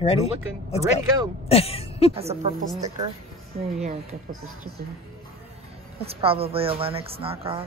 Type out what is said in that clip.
Ready? We're looking. Let's ready to go. Has a purple sticker. Oh yeah, it's a purple sticker. It's probably a Lenox knockoff.